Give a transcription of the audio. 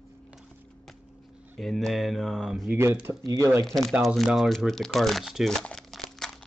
And then you get like $10,000 worth of cards too.